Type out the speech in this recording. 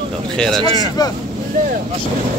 الخيرات.